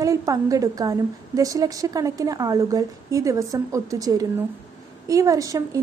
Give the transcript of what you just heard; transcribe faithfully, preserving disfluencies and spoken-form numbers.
പങ്കെടുക്കാനും ദശലക്ഷക്കണക്കിന് ആളുകൾ ഈ ദിവസം ഒത്തുചേരുന്നു. ഈ വർഷം.